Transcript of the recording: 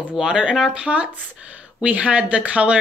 Water in our pots. We had the color.